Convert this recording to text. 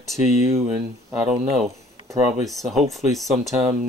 To you, and I don't know, probably, so hopefully sometime.